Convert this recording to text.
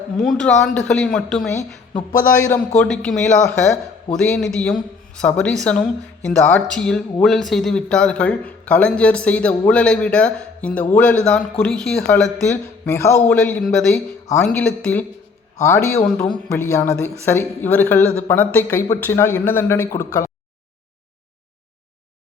3 ஆண்டுகளில் மட்டுமே 30,000 கோடிக்கு மேலாக உதயநிதியும் சபரீசனும் இந்த ஆட்சியில் ஊழல் செய்து விட்டார்கள். கலைஞர் செய்த ஊழலை விட இந்த ஊழல்தான் குறுகிய காலத்தில் மெகா ஊழல் என்பதை ஆங்கிலத்தில் ஆடியோ ஒன்றும் வெளியானது. சரி, இவர்களது பணத்தை கைப்பற்றினால் என்ன தண்டனை கொடுக்கலாம்?